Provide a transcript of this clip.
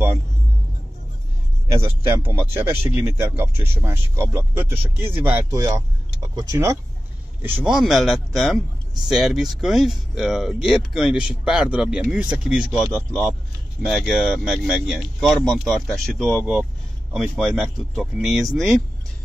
Van ez a tempomat sebességlimiter kapcsoló, és a másik ablak. 5-ös a kéziváltója a kocsinak, és van mellettem szervizkönyv, gépkönyv, és egy pár darab ilyen műszaki vizsgaadatlap, meg ilyen karbantartási dolgok, amit majd meg tudtok nézni.